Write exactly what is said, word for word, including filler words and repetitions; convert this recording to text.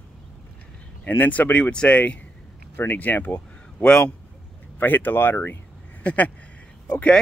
And then somebody would say, for an example, well, if I hit the lottery. Okay.